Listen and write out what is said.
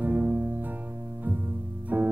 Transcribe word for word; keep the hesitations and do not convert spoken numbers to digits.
(no speech)